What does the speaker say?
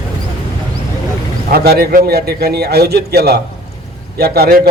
हा कार्यक्रम या ठिकाणी आयोजित केला. या कार्यक्रम.